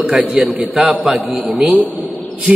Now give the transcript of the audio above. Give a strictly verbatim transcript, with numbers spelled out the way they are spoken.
Kajian kita pagi ini.